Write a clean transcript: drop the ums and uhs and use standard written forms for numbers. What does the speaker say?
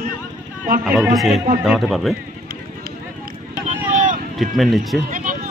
আবার উঠে সে দাঁড়াতে পারবে, ট্রিটমেন্ট নিচ্ছে।